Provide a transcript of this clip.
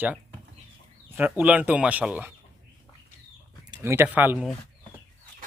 আপনার উলানটাও মাশাল্লাহ। আমি এটা ফালমু।